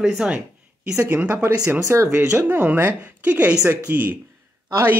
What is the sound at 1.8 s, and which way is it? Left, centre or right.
Speech, right.